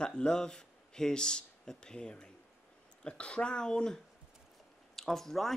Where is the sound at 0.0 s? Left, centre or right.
Centre.